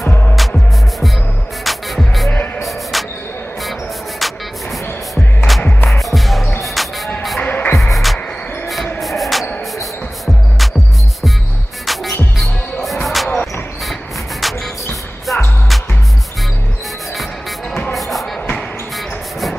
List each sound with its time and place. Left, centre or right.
0.1 s music: left
1.6 s music: centre
4.2 s music: centre
5.6 s music: left
5.9 s music: centre
7.3 s music: left
7.7 s music: centre
11.8 s music: centre
12.8 s basketball bounce: centre
14.4 s music: centre
17.9 s basketball bounce: centre